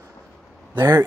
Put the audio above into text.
There